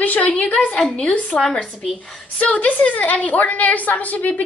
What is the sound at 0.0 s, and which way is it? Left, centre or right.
A woman's voice, left.